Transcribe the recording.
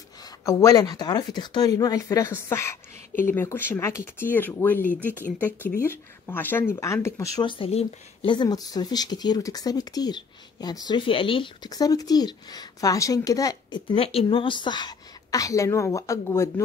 اولا هتعرفي تختاري نوع الفراخ الصح اللي ما ياكلش معاكي كتير واللي يديكي إنتاج كبير. ما هو عشان يبقى عندك مشروع سليم لازم ما تصرفيش كتير وتكسبي كتير، يعني تصرفي قليل وتكسبي كتير. فعشان كده تنقي النوع الصح، أحلى نوع واجود نوع.